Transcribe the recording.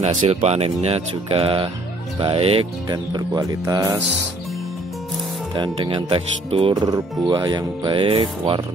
Hasil panennya juga baik dan berkualitas, dan dengan tekstur buah yang baik, warna.